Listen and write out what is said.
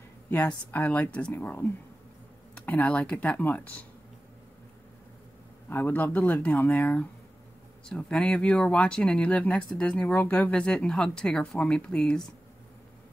Yes, I like Disney World, and I like it that much. I would love to live down there. So if any of you are watching and you live next to Disney World, go visit and hug Tigger for me, please.